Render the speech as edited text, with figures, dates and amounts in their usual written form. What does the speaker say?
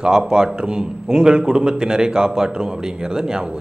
காப்பாற்றும், உங்கள் குடும்பத்தினரை காப்பாற்றும் அப்படிங்கிறத ஞாபகம்.